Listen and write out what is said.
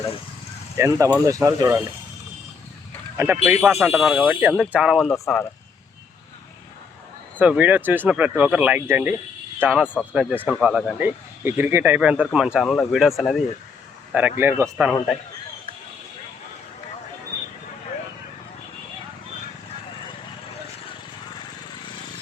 ఎంతమంది వచ్చినారో చూడండి. అంటే ఫ్రీ పాస్ అంటున్నారు కాబట్టి అందుకు చాలా మంది వస్తున్నారు. సో వీడియో చూసిన ప్రతి ఒక్కరు లైక్ చేయండి, ఛానల్ సబ్స్క్రైబ్ చేసుకొని ఫాలో కండి. ఈ క్రికెట్ అయిపోయేంత వరకు మన ఛానల్లో వీడియోస్ అనేది రెగ్యులర్గా వస్తూనే ఉంటాయి.